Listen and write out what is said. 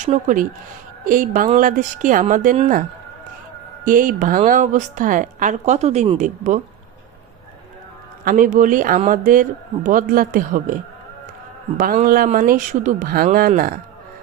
করি, এই বাংলাদেশ কি আমাদের না? এই ভাঙা অবস্থায় আর কতদিন দেখব? আমি বলি, আমাদের বদলাতে হবে। বাংলা মানে শুধু ভাঙা না।